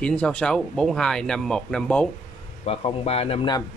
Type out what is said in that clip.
966 42 5154 và 0355.